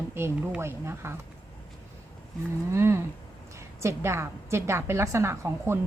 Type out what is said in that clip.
เองด้วยนะคะ เจ็ดดาบเจ็ดดาบเป็นลักษณะของคน